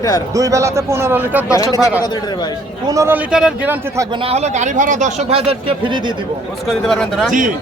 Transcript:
দুই বেলাতে 15 লিটার দর্শক ভাইরা। কত লিটার ভাই? 15 লিটারের গ্যারান্টি থাকবে, না হলে গাড়ি ভাড়া দর্শক ভাইদেরকে ফ্রি দিয়ে দিব। খোঁজ করে দিতে পারবেন তো না? জি।